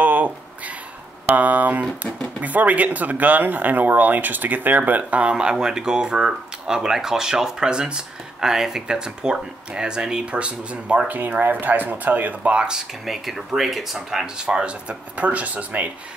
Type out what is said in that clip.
Before we get into the gun, I know we're all anxious to get there, but I wanted to go over what I call shelf presence. I think that's important. As any person who's in marketing or advertising will tell you, the box can make it or break it sometimes as far as if the purchase is made.